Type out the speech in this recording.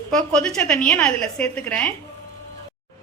இப்போ கொதிச்ச தண்ணியை நான் இதில் சேர்த்துக்கிறேன்.